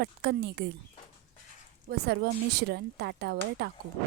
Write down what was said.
पटकन निघेल. व सर्व मिश्रण ताटावर टाकू.